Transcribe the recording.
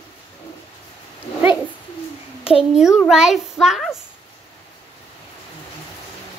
Can you ride fast?